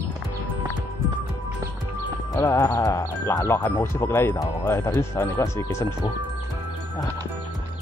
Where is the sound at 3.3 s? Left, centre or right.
Left.